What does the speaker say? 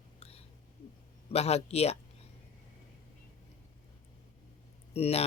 Bahagya na.